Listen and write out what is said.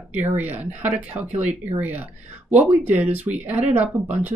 Area and how to calculate area. What we did is we added up a bunch of